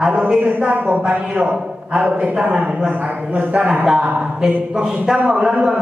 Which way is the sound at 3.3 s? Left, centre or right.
Right.